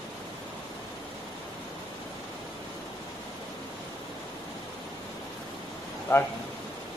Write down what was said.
Tak.